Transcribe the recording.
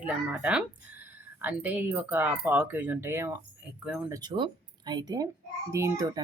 అనమాట. అంటే ఇవి ఒక పావు కేజీ ఉంటాయి, ఎక్కువే ఉండొచ్చు. అయితే దీంతో.